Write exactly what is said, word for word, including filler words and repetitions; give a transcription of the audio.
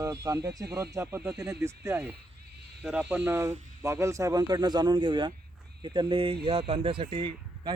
कांद्याची ग्रोथ ज्या पद्धतीने दिसते आहे, तर आपण अ, बागल साहेबांकडनं जाणून घेऊया की त्यांनी या कांद्यासाठी काय.